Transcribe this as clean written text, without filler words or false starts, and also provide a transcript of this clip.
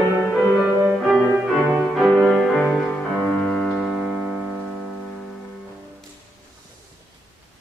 (no speech)